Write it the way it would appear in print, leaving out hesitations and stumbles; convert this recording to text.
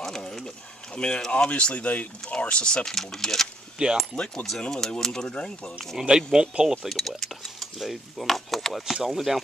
I know, but I mean, obviously they are susceptible to get liquids in them, or they wouldn't put a drain plug on. And they won't pull if they get wet. They will not pull. That's the only downfall.